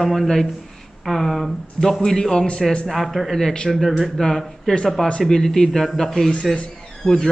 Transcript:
Someone like Doc Willie Ong says na after election, there's a possibility that the cases would